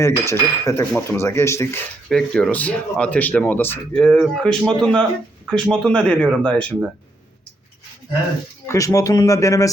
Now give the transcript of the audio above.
Geçecek. Petek modumuza geçtik. Bekliyoruz. Ateşleme odası. Kış modunda deniyorum dayı şimdi. Evet. Kış modunun da denemesi.